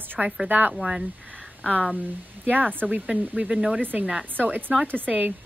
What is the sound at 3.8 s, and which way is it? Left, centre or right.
Speech, right.